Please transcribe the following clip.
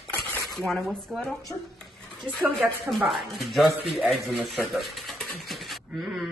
Do you want to whisk a little? Sure. Just so it gets combined. Just the eggs and the sugar.